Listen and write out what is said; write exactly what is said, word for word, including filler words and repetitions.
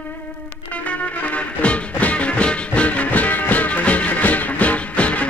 (no speech)